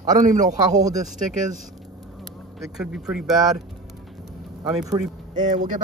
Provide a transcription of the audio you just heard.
I don't even know how old this stick is. It could be pretty bad. I mean, pretty. And we'll get back.